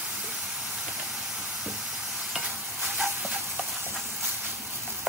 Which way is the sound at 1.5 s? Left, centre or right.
Centre.